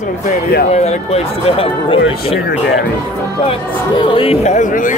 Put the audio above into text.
What I'm saying. Either way, that equates to they have really Or a sugar daddy. But still, he has really